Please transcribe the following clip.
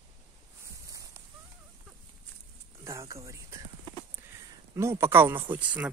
Да, говорит. Но пока он находится на